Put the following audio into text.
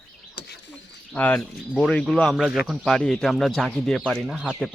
আর বড়ইগুলো আমরা যখন পারি, এটা আমরা ঝাঁকি দিয়ে পারি না, হাতে।